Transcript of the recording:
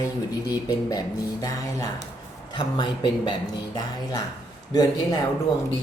อยู่ดีๆ เป็นแบบนี้ได้ล่ะทำไมเป็นแบบนี้ได้ล่ะ เดือนที่แล้วดวงดี